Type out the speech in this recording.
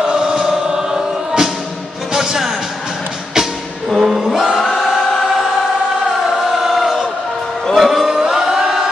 One more time.